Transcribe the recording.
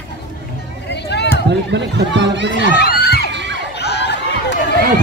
Balik-balik, Sampaloc Manila.